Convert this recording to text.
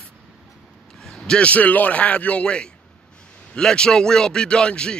Just say, Lord, have your way. Let your will be done, Jesus.